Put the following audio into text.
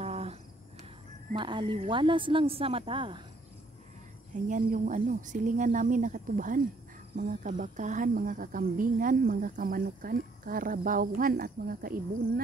Maaliwalas lang sa mata. Ayan yung ano, silingan namin nakatubhan. Mga kabakahan, mga kakambingan, mga kamanukan, karabawan at mga kaibunan.